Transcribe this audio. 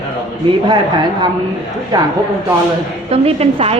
มีแพทย์แผนทำทุกอย่างครบวงจรเลย ตรงนี้เป็นสาย